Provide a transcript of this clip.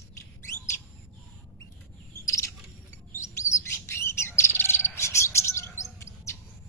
(no speech)